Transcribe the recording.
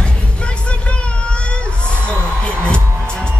Make some noise! Hit me.